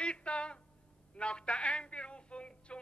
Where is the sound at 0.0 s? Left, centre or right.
Left.